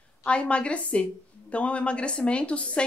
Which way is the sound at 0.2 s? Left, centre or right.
Left.